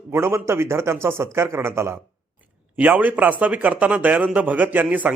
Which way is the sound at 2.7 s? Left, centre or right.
Centre.